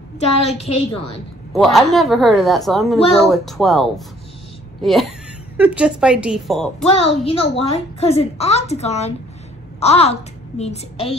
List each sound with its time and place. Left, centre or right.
0.5 s a woman's voice: left
1.5 s speech: centre
6.9 s a woman's voice: left